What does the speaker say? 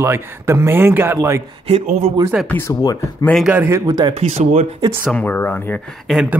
Like, the man got like hit over. Where's that piece of wood? The man got hit with that piece of wood. It's somewhere around here. And the